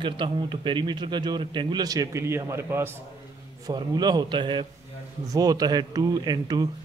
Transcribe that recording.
करता हूँ। तो पेरीमीटर का जो रेक्टेंगुलर शेप के लिए हमारे पास फार्मूला होता है वो होता है 2 into।